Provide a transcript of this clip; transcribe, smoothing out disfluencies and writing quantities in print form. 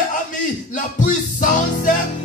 A mis la puissance.